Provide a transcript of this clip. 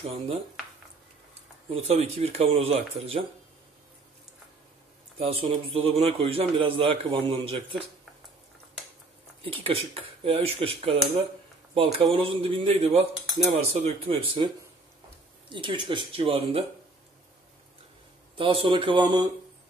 Şu anda bunu tabii ki bir kavanoza aktaracağım. Daha sonra buzdolabına koyacağım. Biraz daha kıvamlanacaktır. 2 kaşık veya 3 kaşık kadar da bal. Kavanozun dibindeydi bal. Ne varsa döktüm hepsini. 2-3 kaşık civarında. Daha sonra kıvamı